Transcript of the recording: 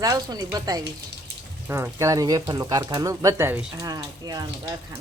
જાઉં છું ને ઈ બતાવીશ. હા, કેળાની વેફરનું કારખાનું બતાવીશ. હા, કેળાનું કારખાનું.